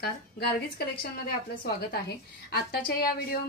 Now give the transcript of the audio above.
नमस्कार, गार्गीज कलेक्शन मध्ये आपलं स्वागत आहे. आत्ताच्या या व्हिडिओ.